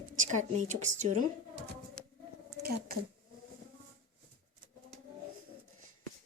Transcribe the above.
Çıkartmayı çok istiyorum. Gel bakalım.